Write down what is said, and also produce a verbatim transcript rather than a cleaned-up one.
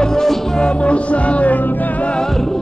Nos vamos a olvidar.